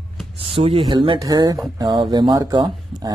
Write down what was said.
सो ये हेलमेट है वेमार का।